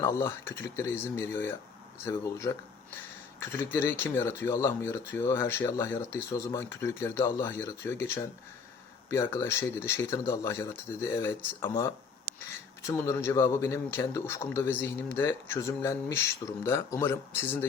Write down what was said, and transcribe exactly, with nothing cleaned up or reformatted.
Allah kötülüklere izin veriyor ya sebep olacak. Kötülükleri kim yaratıyor? Allah mı yaratıyor? Her şeyi Allah yarattıysa o zaman kötülükleri de Allah yaratıyor. Geçen bir arkadaş şey dedi, şeytanı da Allah yarattı dedi. Evet ama bütün bunların cevabı benim kendi ufkumda ve zihnimde çözümlenmiş durumda. Umarım sizin de